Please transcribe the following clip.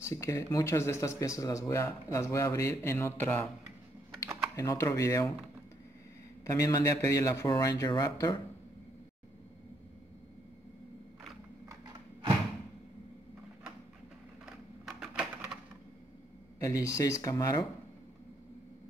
Así que muchas de estas piezas las voy a abrir en otro video. También mandé a pedir la Ford Ranger Raptor. El 16 Camaro.